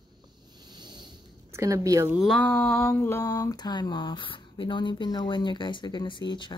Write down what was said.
It's gonna be a long, long time off. We don't even know when you guys are gonna see each other.